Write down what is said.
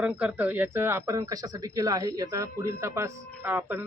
करतं, याचं अपहरण कशासाठी केलं आहे याचा पुढील तपास आपण.